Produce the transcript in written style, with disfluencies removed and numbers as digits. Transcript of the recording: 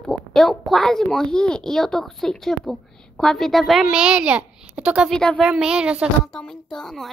Eu quase morri e eu tô, assim, tipo, com a vida vermelha. Eu tô com a vida vermelha, só que ela tá aumentando.